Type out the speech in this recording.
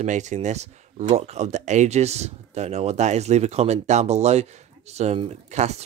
This Rock of the Ages. Don't know what that is. Leave a comment down below. Some cast.